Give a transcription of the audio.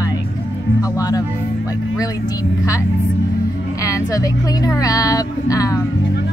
Like a lot of like really deep cuts. And so they cleaned her up.